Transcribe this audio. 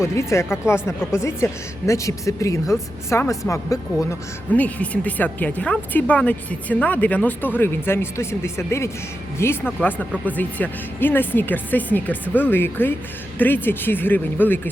Дивіться, яка класна пропозиція на чіпси Pringles, саме смак бекону. В них 85 грам в цій баночці, ціна 90 гривень, замість 179. Дійсно класна пропозиція. І на Снікерс, це Снікерс великий, 36 гривень великий.